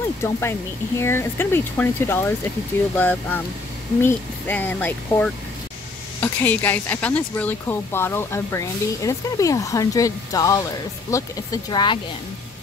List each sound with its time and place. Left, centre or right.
0.2 s speech: centre